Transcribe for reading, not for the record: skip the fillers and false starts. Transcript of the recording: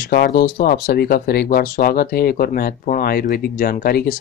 नमस्कार दोस्तों, आप सभी का फिर एक बार स्वागत है एक और महत्वपूर्ण आयुर्वेदिक जानकारी के।